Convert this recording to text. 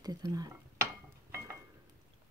Didn't I?